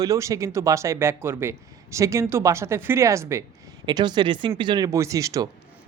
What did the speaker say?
হইলেও সে কিন্তু বাসায় ব্যাক করবে, সে কিন্তু বাসাতে ফিরে আসবে। এটা হচ্ছে রেসিং পিজনের বৈশিষ্ট্য।